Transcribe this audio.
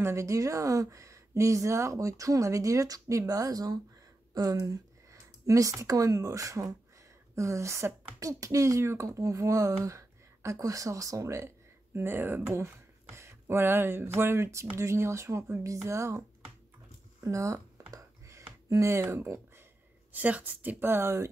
On avait déjà les arbres et tout, on avait déjà toutes les bases, hein. Mais c'était quand même moche, hein. Ça pique les yeux quand on voit à quoi ça ressemblait. Mais bon, voilà le type de génération un peu bizarre. Là. Mais bon, certes, c'était pas